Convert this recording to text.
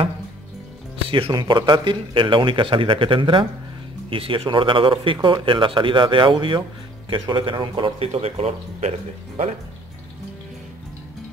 Si es un portátil, en la única salida que tendrá, y si es un ordenador fijo, en la salida de audio, que suele tener un colorcito de color verde, ¿vale?